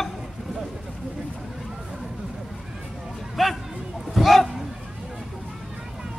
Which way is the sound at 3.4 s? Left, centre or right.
Centre.